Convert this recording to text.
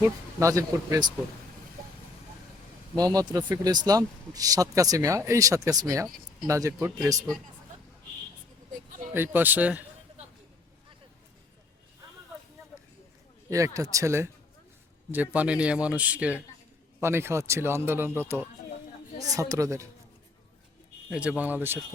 নাজিরপুর, পিরোজপুর। মোহাম্মদ রফিকুল ইসলাম সাতকাছিমিয়া, এই সাতকাছিমিয়া, নাজিরপুর, পিরোজপুর। এই পাশে এই একটা ছেলে যে পানি নিয়ে মানুষকে পানি খাওয়াচ্ছিল আন্দোলনরত ছাত্রদের। এই যে বাংলাদেশের।